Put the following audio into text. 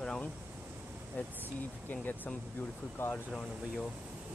Around. Let's see if we can get some beautiful cars around over here.